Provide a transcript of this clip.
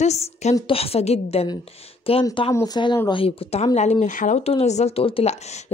كان تحفة جدا، كان طعمه فعلا رهيب. كنت عامله عليه من حلاوته، نزلت قلت لا.